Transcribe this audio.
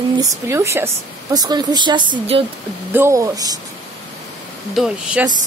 Не сплю сейчас, поскольку сейчас идет дождь. Дождь. Сейчас.